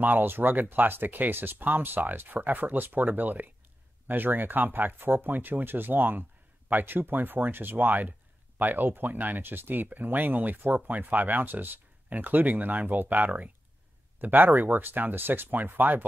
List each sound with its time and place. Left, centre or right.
0.0 s speech: right